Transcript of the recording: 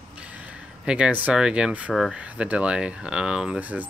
Hey guys, sorry again for the delay. This is